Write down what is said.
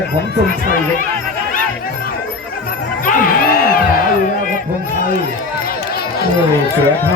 ของทรงชัยครับ ขาอยู่แล้วครับธงชัย โอ้เสียท่า